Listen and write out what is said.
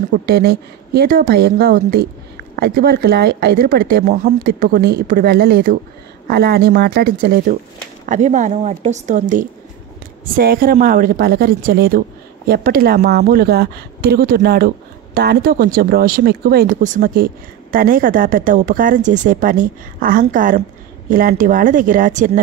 అనుకుంటేనే ఏదో భయంగా ఉంది. ఇదివరకులా ఎదురుపడితే మొహం తిప్పుకుని ఇప్పుడు వెళ్ళలేదు. అలా అని మాట్లాడించలేదు. అభిమానం అడ్డొస్తోంది. శేఖరం ఆవిడని పలకరించలేదు. ఎప్పటిలా మామూలుగా తిరుగుతున్నాడు. దానితో కొంచెం రోషం ఎక్కువైంది కుసుమకి. తనే కదా పెద్ద ఉపకారం చేసే పని, అహంకారం. ఇలాంటి వాళ్ళ దగ్గర చిన్న